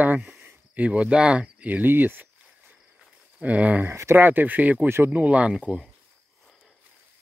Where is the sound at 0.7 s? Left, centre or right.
Right.